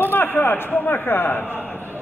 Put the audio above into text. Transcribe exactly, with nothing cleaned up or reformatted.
Pomachać, pomachać!